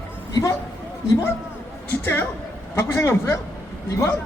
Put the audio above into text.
2번? 2번? 진짜요? 바꿀 생각 없어요? 2번?